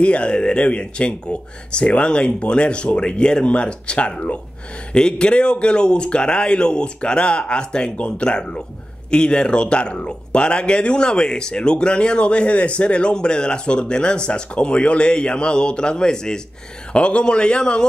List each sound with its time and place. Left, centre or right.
0.0 s speech: left